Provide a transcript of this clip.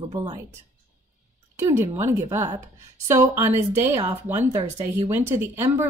Light. Dune didn't want to give up, so on his day off one Thursday, he went to the Ember